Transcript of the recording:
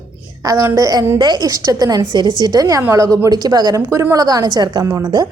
അതുകൊണ്ട് എന്റെ ഇഷ്ടത്തിനനുസരിച്ചിട്ട് ഞാൻ മുളക് പൊടിക്ക് പകരം കുരുമുളകാണ് ചേർക്കാൻ പോണത്.